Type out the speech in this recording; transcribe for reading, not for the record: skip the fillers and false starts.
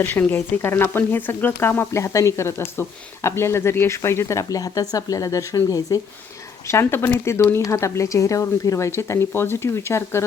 दर्शन घ्यायचे, कारण आपण हे सगळं काम आपल्या हाताने करत असतो. आपल्याला जर यश पाहिजे तर आपल्या हाताचं आपल्याला दर्शन घ्यायचे. शांतपणे ते दोन्ही हात आपल्या चेहऱ्यावरून फिरवायचे आणि पॉझिटिव्ह विचार करत.